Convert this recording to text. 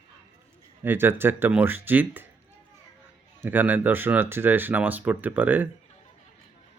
এটা হচ্ছে একটা মসজিদ, এখানে দর্শনার্থীরা এসে নামাজ পড়তে পারে।